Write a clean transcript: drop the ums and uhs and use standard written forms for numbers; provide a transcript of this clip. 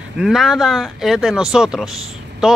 Nada es de nosotros.